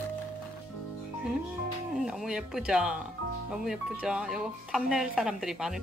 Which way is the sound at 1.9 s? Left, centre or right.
Centre.